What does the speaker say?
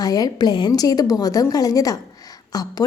അയാൾ പ്ലാൻ ചെയ്ത് ബോധം കളഞ്ഞതാ. അപ്പോൾ.